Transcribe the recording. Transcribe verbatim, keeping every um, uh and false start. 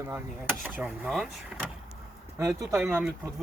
Ściągnąć. E, Tutaj mamy podwójne.